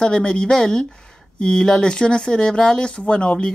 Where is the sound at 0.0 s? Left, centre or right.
Left.